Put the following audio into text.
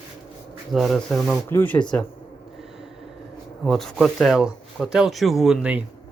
Зараз воно включиться. От в котел. Котел чугунний.